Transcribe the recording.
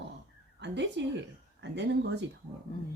안 되지. 안 되는 거지, 당연히.